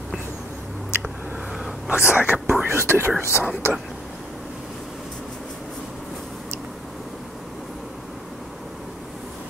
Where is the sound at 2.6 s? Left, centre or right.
Right.